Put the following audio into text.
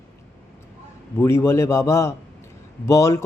বুড়ি বলে, বাবা বল।